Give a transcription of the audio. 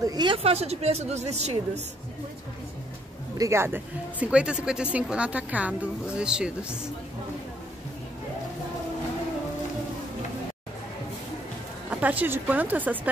E a faixa de preço dos vestidos? Obrigada. 50 e 55 no atacado, os vestidos. A partir de quanto essas peças?